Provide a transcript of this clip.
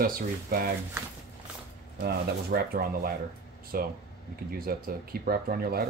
Accessories bag that was wrapped around the ladder. So you could use that to keep wrapped around your ladder.